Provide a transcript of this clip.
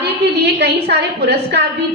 के लिए कई सारे पुरस्कार भी।